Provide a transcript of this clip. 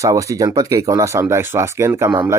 श्रावस्ती जनपद के इकौना सामुदायिक स्वास्थ्य केंद्र का मामला।